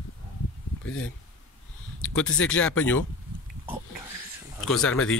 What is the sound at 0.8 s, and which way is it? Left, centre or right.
Speech, left.